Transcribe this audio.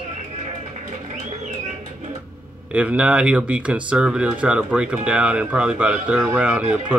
If not, he'll be conservative, try to break him down, and probably by the third round, he'll put